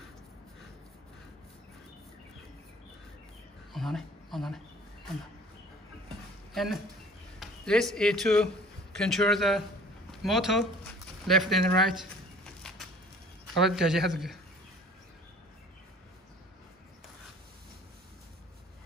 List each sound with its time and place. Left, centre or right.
3.7 s speech: centre
6.5 s speech: centre
13.7 s speech: centre